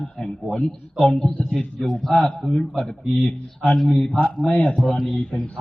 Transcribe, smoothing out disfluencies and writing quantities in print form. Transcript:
แห่งหนตนที่สถิตอยู่ภาคพื้นปฐพีอันมีพระแม่ธรณีเป็น